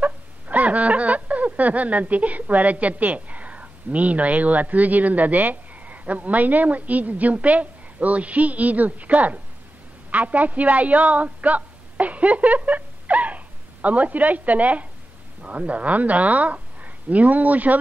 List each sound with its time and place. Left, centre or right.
0.0 s a woman's voice: right